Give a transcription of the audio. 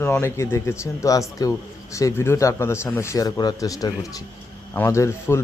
অনেকেই দেখেছেন, তো আজকেও সেই ভিডিওটা আপনাদের সামনে শেয়ার করার চেষ্টা করছি। আমাদের ফুল।